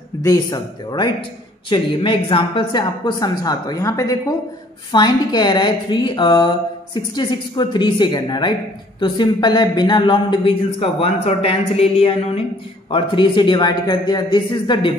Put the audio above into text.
दे सकते हो, राइट। चलिए मैं एग्जांपल से आपको समझाता हूँ। यहाँ पे देखो फाइंड कह रहा है 3 66 को 3 से करना है, राइट। तो सिंपल है, बिना लॉन्ग डिवीजन का वंस और टेंस ले लिया इन्होंने और 3 से डिवाइड कर दिया। This is the